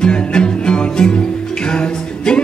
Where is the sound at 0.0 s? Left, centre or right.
Centre.